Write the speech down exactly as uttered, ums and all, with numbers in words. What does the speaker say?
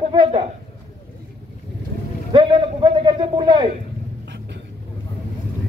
Κουβέντα. Δεν λένε κουβέντα γιατί δεν πουλάει.